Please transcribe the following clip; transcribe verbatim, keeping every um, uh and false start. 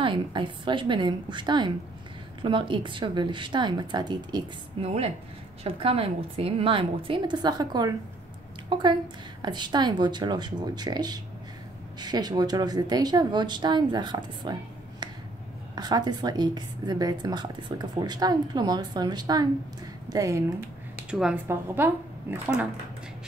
ההפרש ביניהם הוא שתיים. כלומר x שווה ל-שתיים, מצאתי את x. מעולה. עכשיו כמה הם רוצים? מה הם רוצים? את הסך הכל. אוקיי, אז שתיים ועוד שלוש ועוד שש. שש ועוד שלוש זה תשע, ועוד שתיים זה אחת עשרה. אחת עשרה איקס זה בעצם אחת עשרה כפול שתיים, כלומר עשרים ושתיים. דהיינו, תשובה מספר ארבע, נכונה.